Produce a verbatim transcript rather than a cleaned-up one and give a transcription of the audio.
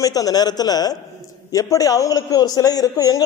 அந்த நேரத்துல எப்படி அவங்களுக்கு ஒரு சிலை இருக்கும், எங்க.